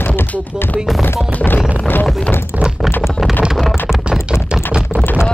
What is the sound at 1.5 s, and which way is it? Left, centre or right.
Music, left.